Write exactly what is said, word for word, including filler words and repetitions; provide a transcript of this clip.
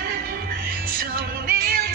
So kneel.